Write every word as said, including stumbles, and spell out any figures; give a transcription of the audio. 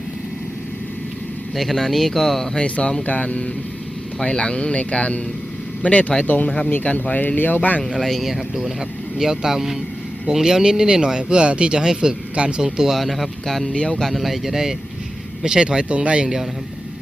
ในขณะนี้ก็ให้ซ้อมการ ถอยหลังในการ ไม่ได้ถอยตรงนะครับ มีการถอยเลี้ยวบ้างอะไรอย่างเงี้ยครับดูนะครับเลี้ยวตามวงเลี้ยวนิดนิดหน่อยๆเพื่อที่จะให้ฝึกการทรงตัวนะครับ การเลี้ยวการอะไรจะได้ ไม่ใช่ถอยตรงได้อย่างเดียวนะครับ